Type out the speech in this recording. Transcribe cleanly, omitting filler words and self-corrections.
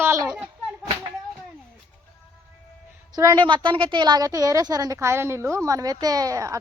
వాళ్ళు చూడండి, మొత్తానికైతే ఇలాగైతే ఏరేసారండి కాయల నీళ్ళు. మనమైతే.